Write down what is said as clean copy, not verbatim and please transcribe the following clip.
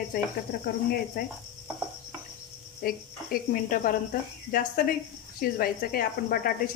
एकत्र करून घ्यायचं आहे एक एक मिनटंपर्यंत. जास्त नाही शिजवायचं काही, आपण बटाटे.